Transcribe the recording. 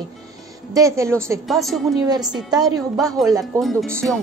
Desde los espacios universitarios bajo la conducción.